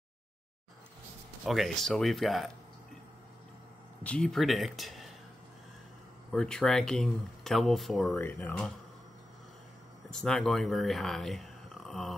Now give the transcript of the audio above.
Okay, so we've got Gpredict. We're tracking level 4 right now. It's not going very high.